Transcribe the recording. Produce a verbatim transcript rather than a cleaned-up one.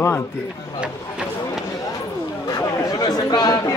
Avanti.